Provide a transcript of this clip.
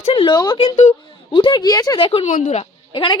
Logo কিন্তু উঠে গিয়েছে। দেখুন বন্ধুরা, এখানে।